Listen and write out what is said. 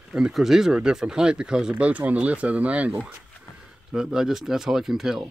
And because these are a different height because the boat's on the lift at an angle. So that's how I can tell.